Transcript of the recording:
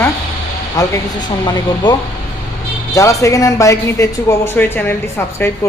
হালকা কিছু সম্মানই করব। যারা second hand bike নিতে ইচ্ছুক, অবশ্যই চ্যানেলটি সাবস্ক্রাইব।